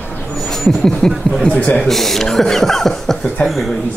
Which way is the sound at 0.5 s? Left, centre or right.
Centre.